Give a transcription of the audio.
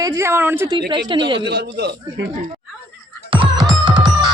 আমার মনে হচ্ছে তুই প্রাইসটা নিয়ে যাবি।